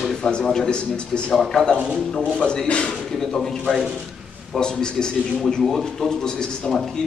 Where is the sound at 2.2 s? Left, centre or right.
Centre.